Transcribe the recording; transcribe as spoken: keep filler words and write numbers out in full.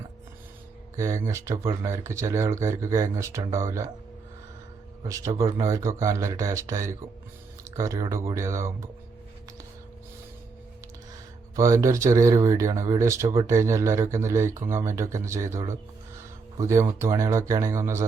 കിഴങ്ങ് ഇഷ്ടപ്പെടുന്നവർക്ക്, ചില ആൾക്കാർക്ക് കിഴങ്ങ് ഇഷ്ടമുണ്ടാവില്ല. ഇഷ്ടപ്പെടുന്നവർക്കൊക്കെ നല്ലൊരു ടേസ്റ്റായിരിക്കും കറിയോട് കൂടിയതാകുമ്പോൾ. അപ്പോൾ അതിന്റെ ഒരു ചെറിയൊരു വീഡിയോ ആണ്. വീഡിയോ ഇഷ്ടപ്പെട്ട് കഴിഞ്ഞാൽ എല്ലാവരും ഒക്കെ ഒന്ന് ലൈക്കും കമൻറ്റൊക്കെ ഒന്ന് ചെയ്തോളൂ. പുതിയ മുത്തുമണികളൊക്കെ ആണെങ്കിൽ ഒന്ന്.